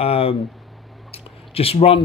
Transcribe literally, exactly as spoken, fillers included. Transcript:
Um, just run.